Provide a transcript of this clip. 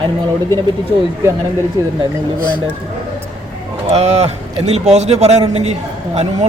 അനുമോളോട് ഇതിനെപ്പറ്റി ചോദിക്കുക അങ്ങനെ എന്തെങ്കിലും ചെയ്തിട്ടുണ്ടായിരുന്നു ഉള്ളി പോയതിന്റെ? എന്തെങ്കിലും പോസിറ്റീവ് പറയാനുണ്ടെങ്കിൽ അനുമോൾ.